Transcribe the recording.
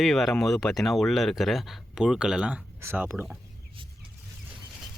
வரும்போது பார்த்திங்கன்னா உள்ளே இருக்கிற புழுக்களெல்லாம் சாப்பிடும்.